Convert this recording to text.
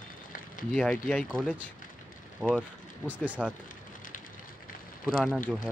ये ITI college और उसके साथ पुराना जो है।